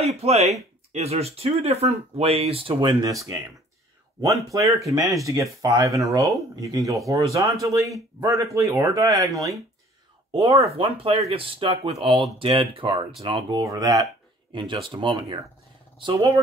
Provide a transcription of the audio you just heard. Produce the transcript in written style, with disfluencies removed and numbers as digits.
You play is there's two different ways to win this game. One player can manage to get 5 in a row. You can go horizontally, vertically, or diagonally. Or if one player gets stuck with all dead cards, and I'll go over that in just a moment here. So what we're